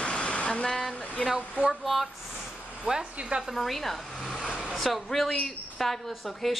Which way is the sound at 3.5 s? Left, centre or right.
Centre.